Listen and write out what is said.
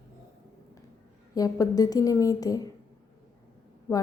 या पद्धतीने मी इथे.